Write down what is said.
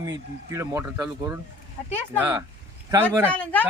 मी तिकडे मोटर चालू करून. हा, तेच ना हा मग. बरं चाल बरं. चालेल, जाऊ.